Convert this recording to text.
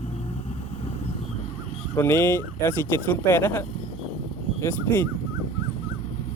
รุ่นนี้ L4708 นะฮะ SP.